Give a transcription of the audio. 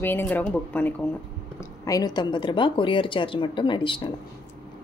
வேணுங்கிறவங்க புக் பண்ணிக்கோங்க. 550 ரூபா, கொரியர் சார்ஜ் மட்டும் அடிஷ்னலாக.